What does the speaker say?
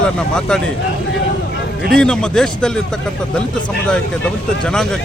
ಮಾತಾಡಿ ಇಡೀ ನಮ್ಮ ದೇಶದಲ್ಲಿರ್ತಕ್ಕಂಥ ದಲಿತ ಸಮುದಾಯಕ್ಕೆ, ದಲಿತ ಜನಾಂಗಕ್ಕೆ.